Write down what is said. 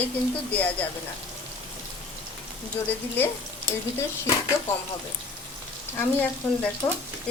কিন্তু দেয়া যাবে না, জোরে দিলে এর ভিতরে সিদ্ধ কম হবে। আমি এখন দেখো।